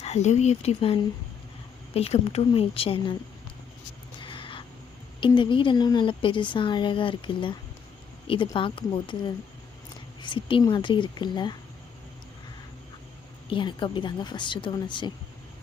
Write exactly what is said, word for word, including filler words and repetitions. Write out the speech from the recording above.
Hello everyone, welcome to my channel. இந்த வீடெல்லாம் நல்லா பெருசாக அழகாக இருக்குல்ல? இது பார்க்கும்போது சிட்டி மாதிரி இருக்குல்ல? எனக்கு அப்படி தாங்க ஃபஸ்ட்டு தோணுச்சு.